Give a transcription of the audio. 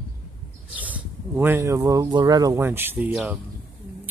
Loretta Lynch, the